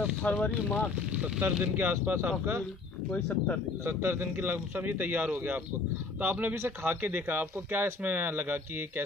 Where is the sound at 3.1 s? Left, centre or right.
Left.